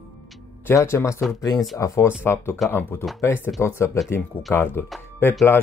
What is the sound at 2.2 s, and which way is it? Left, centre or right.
Speech, left.